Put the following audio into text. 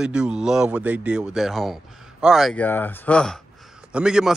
Do love what they did with that home. All right, guys, let me get my